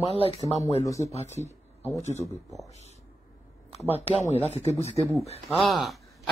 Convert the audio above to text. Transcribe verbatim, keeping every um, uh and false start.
Máa ń like tí máa mú ẹ lọ sí party. I want you to be posh. Kó máa kí àwọn èèyàn láti table sí table. Ah.